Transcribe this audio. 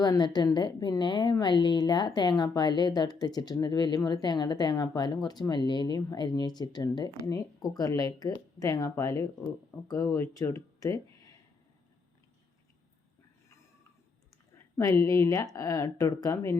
വന്നിട്ടുണ്ട്. പിന്നെ മല്ലിയില, തേങ്ങാപ്പാൽ ഇതെടുത്ത് വെച്ചിട്ടുണ്ട്. ഒരു വലിയ മുറി തേങ്ങയുടെ തേങ്ങാപ്പാലും കുറച്ച് മല്ലിയിലയും അരിഞ്ഞ് വെച്ചിട്ടുണ്ട്. ഇനി കുക്കറിലേക്ക് തേങ്ങാപ്പാൽ ഒക്കെ ഒഴിച്ചു കൊടുത്ത് മല്ലിയില ഇട്ട് കൊടുക്കാം. പിന്നെ.